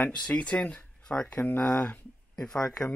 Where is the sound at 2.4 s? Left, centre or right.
Centre.